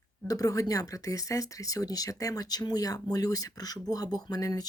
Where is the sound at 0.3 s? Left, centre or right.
Left.